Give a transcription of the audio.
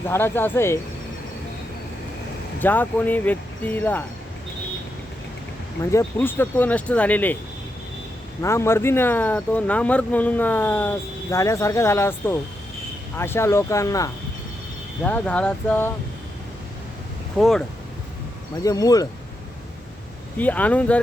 झाडाचं असं आहे, ज्या कोणी व्यक्तीला म्हणजे पुरुषतत्व नष्ट झालेले, ना मर्दीन तो नामर्द म्हणून झाल्यासारखा झाला असतो, अशा लोकांना ज्या झाडाचा खोड म्हणजे मूळ ती आणून जर.